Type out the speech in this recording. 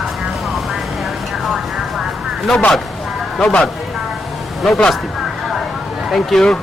No bag, no bag, no plastic. Thank you.